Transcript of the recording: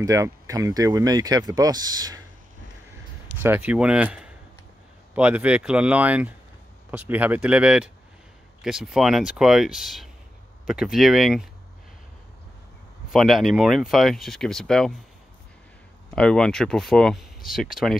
Come and deal with me, Kev the boss. So if you want to buy the vehicle online, possibly have it delivered, get some finance quotes, book a viewing, find out any more info, just give us a bell. 01444 620.